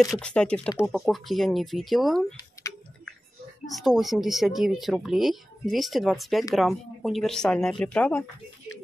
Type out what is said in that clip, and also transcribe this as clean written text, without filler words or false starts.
Эту, кстати, в такой упаковке я не видела. 189 рублей, 225 грамм. Универсальная приправа.